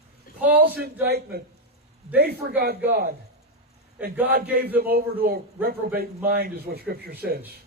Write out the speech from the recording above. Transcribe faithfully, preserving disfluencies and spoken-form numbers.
Paul's indictment, they forgot God. And God gave them over to a reprobate mind, is what Scripture says.